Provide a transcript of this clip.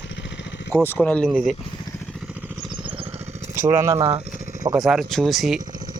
కోసుకొని వెళ్ళింది ఇది. చూడండి అన్న, ఒకసారి చూసి.